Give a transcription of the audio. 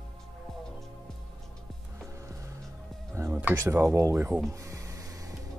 And we push the valve all the way home.